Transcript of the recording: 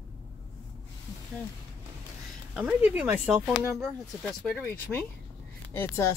Okay. I'm going to give you my cell phone number. It's the best way to reach me. It's